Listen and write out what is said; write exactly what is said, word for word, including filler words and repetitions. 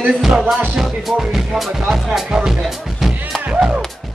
This is our last show before we become a Godsmack cover band.